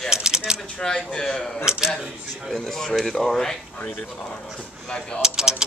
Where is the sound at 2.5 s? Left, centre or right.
Centre.